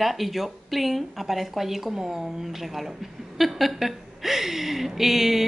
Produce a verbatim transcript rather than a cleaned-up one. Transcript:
Y yo, plin, aparezco allí como un regalo. Y